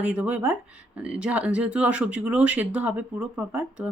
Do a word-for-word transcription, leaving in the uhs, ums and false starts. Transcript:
দিয়ে দেবো এবার, যেহেতু সবজিগুলোও সেদ্ধ হবে পুরো প্রপার, তো।